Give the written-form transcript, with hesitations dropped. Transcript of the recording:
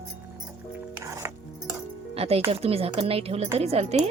आता याच्यावर तुम्ही झाकण नाही ठेवलं तरी चालते.